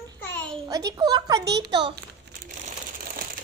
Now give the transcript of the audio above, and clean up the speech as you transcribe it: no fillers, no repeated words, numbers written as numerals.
Okay. O di kuha ka dito.